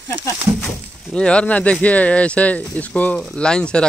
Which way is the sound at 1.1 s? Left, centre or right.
Centre.